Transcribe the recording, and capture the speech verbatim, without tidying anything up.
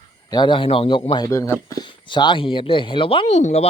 เดี๋ยวเดี๋ยวให้น้องยกมาให้เบิ่งครับ สาเหตุเลยให้ระวังระวัง